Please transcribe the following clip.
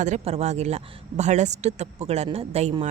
ಆದರೆ ಪರವಾಗಿಲ್ಲ, ಬಹಳಷ್ಟು ತಪ್ಪುಗಳನ್ನು ದಯಮಾಡಿ.